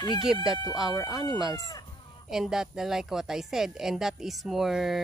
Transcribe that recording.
We give that to our animals. And that, like what I said, and that is more